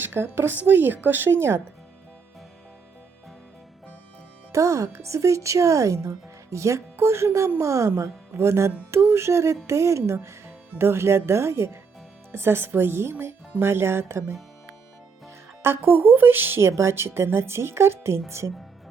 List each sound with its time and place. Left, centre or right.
0.0 s a sound: right
0.5 s speech: right
1.3 s a woman's voice: right
4.5 s speech: right
6.9 s a woman's voice: right
7.6 s a woman's voice: right
10.8 s a woman's voice: right
12.3 s a woman's voice: right
15.6 s a woman's voice: right
16.6 s a woman's voice: right